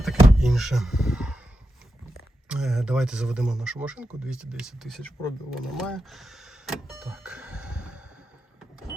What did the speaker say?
Таке інше. Давайте заведемо нашу машинку. 210 тисяч пробігу вона має. Так.